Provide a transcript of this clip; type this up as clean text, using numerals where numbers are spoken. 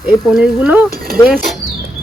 এই পনিরগুলো বেশ।